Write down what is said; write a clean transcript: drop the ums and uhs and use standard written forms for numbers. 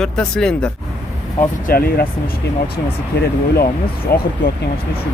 To'rtta silindr. Hozirchalik растаможка endi ochilmasa kerak deb o'ylayapmiz. Shu oxirgi kelayotgan mashina shu.